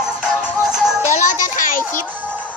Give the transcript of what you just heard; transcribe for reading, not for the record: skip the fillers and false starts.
เดี๋ยวเราจะถ่ายคลิป